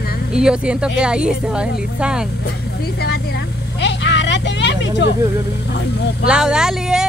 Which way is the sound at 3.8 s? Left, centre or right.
Left.